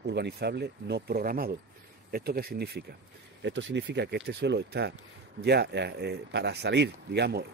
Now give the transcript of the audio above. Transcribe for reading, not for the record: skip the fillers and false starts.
Urbanizable no programado. ¿Esto qué significa? Esto significa que este suelo está ya para salir, digamos,